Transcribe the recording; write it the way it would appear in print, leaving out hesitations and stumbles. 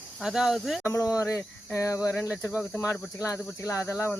அதாவது நம்மளும் ஒரு 2 லட்ச ரூபாய் கொடுத்து மாடு பிடிச்சிக்கலாம், அது பிடிச்சிக்கலாம், அதெல்லாம்.